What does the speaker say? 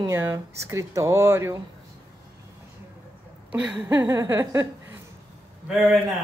Escritório. Very nice.